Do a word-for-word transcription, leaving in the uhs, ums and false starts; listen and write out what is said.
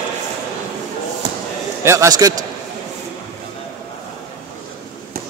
Yeah, that's good.